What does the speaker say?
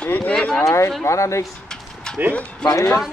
Nein, war noch nichts. Nee?